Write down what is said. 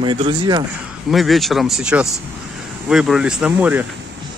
Мои друзья, мы вечером сейчас выбрались на море.